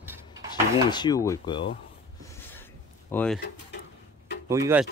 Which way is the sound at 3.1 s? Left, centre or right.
Centre.